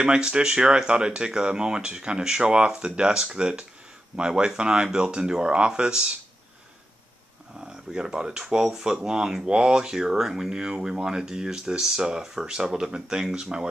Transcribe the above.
Mike Stish here. I thought I'd take a moment to kind of show off the desk that my wife and I built into our office. We got about a 12-foot long wall here, and we knew we wanted to use this for several different things. My